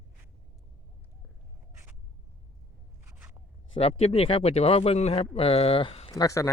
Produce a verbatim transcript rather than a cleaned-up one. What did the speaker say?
สำหรับคลิปนี้ครับก็จะมาเบิ่งนะครับเอ่อลักษณะ